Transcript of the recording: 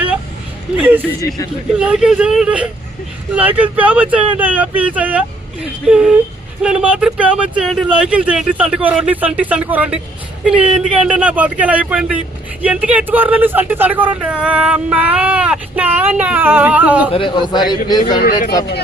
Please like చేయండి, like famous చేయండి అయ్యా, ప్లీజ్ అయ్యా. నన్ను మాత్రం ఫేమస్ చేయండి, లైకులు చేయండి. సంటికోరండి, సంటి సంటికోరండి. నేను ఎందుకంటే నా బతికేలా అయిపోయింది. ఎందుకు ఎత్తుకోరు నన్ను సంటి సంటికోరండి అమ్మా నాన్న. సరే, ఒకసారి ప్లీజ్ 100.